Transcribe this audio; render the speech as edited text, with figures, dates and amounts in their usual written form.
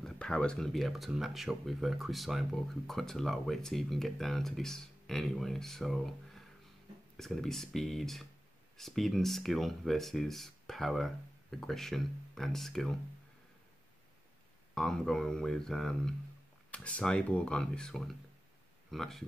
The power is going to be able to match up with Cris Cyborg, who cuts a lot of weight to even get down to this anyway. So it's going to be speed and skill versus power, aggression, and skill. I'm going with Cyborg on this one. I'm actually